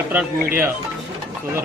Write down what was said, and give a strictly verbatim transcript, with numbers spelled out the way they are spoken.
Electronic media సోదరులు.